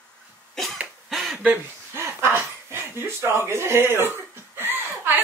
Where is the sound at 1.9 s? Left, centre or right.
Right.